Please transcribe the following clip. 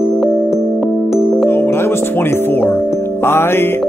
So when I was 24, I